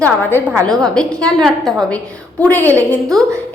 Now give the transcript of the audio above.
আমাদের ভালোভাবে খেয়াল রাখতে হবে, পুড়ে গেলে কিন্তু।